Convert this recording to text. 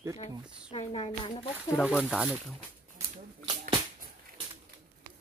Này nó bốc chứ đâu có anh tả được đâu.